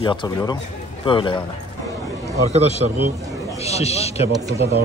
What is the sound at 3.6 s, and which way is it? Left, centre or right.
Speech, centre.